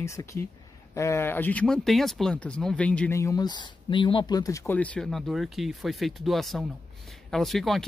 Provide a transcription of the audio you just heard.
Aqui. A gente mantém as plantas, não vende nenhuma planta de colecionador que foi feito doação, não. Elas ficam aqui.